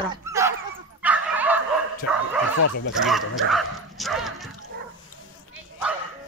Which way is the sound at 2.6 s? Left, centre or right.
Left.